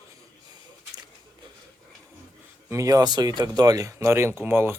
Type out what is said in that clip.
М'ясо і так далі. На ринку мало.